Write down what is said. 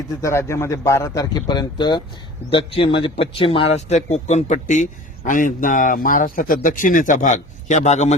तर राज्यामध्ये 12 तारखेपर्यंत दक्षिण म्हणजे पश्चिम महाराष्ट्र, कोकणपट्टी आणि महाराष्ट्राचा दक्षिणेचा भाग, या भागामध्ये.